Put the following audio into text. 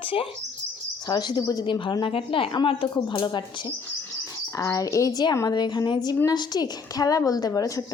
সরস্বতী পুজোর দিন ভালো না কাটলে আমার তো খুব ভালো কাটছে। আর এই যে আমাদের এখানে জিমনাস্টিক খেলা বলতে পারো, ছোট্ট।